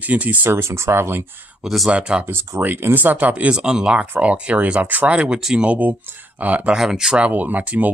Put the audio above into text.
AT&T service when traveling with this laptop is great. And this laptop is unlocked for all carriers. I've tried it with T-Mobile, but I haven't traveled with my T-Mobile.